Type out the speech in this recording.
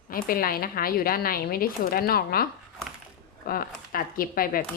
ไม่เป็นไรนะคะ อยู่ด้านในไม่ได้โชว์ด้านนอกเนาะ ก็ตัดเก็บไปแบบนี้